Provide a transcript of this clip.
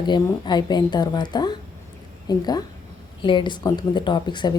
Game అయిపోయిన తర్వాత ఇంకా లేడీస్ కొంతమంది టాపిక్స్ అవి.